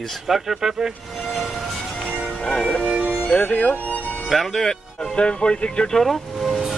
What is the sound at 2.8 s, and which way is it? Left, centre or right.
Music, right.